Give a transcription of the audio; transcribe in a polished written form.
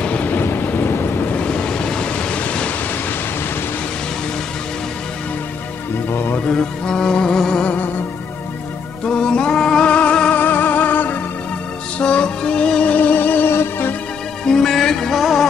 বৰ্ষা তোমাৰ চকুত মেঘ।